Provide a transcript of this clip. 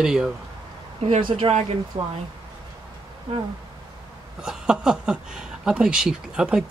Video. There's a dragonfly. Oh. I think